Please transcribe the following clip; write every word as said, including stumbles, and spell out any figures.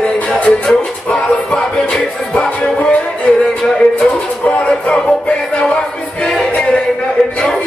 It ain't nothing new. Bottles poppin', bitches poppin' with it. It ain't nothing new. Brought a couple bands, now watch me spin it. It ain't nothing new.